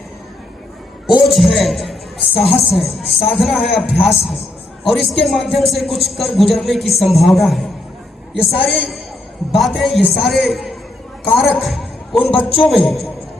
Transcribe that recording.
ओज है, साहस है, साधना है, अभ्यास है और इसके माध्यम से कुछ कर गुजरने की संभावना है। ये सारी बातें, ये सारे कारक उन बच्चों में।